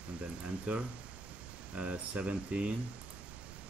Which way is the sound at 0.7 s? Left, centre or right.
Right.